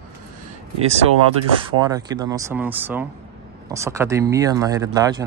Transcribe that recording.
Esse é o lado de fora aqui da nossa mansão, nossa academia na realidade.